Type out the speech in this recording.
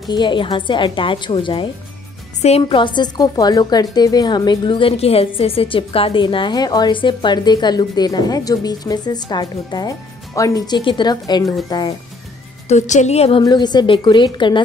ये यहाँ से अटैच हो जाए। सेम प्रोसेस को फॉलो करते हुए हमें ग्लूगन की हेल्प से इसे चिपका देना है और इसे पर्दे का लुक देना है जो बीच में से स्टार्ट होता है और नीचे की तरफ एंड होता है। तो चलिए अब हम लोग इसे डेकोरेट करना